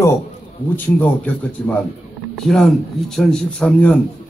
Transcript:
우침도 겪었지만 지난 2013년.